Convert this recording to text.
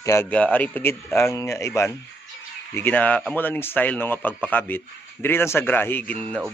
Kag ari pa gid ang iban. Amo lang ning style, no, nga pagpakabit. Diri lang sa garahe.